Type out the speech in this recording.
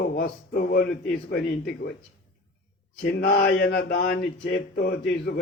వస్తువును తీసుకొని ఇంటికి వచ్చి చిన్నాయన దాన్ని చేత్తో తీసుకొని.